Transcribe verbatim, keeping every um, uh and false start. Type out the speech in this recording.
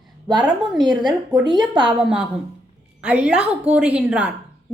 வரம்பு மீறுதல் கொடிய பாவமாகும். அல்லாஹ் கூறுகின்றான்.